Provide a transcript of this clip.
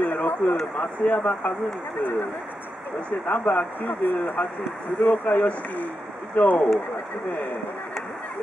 6増山和光、そしてナンバー98鶴岡良樹、以上8名。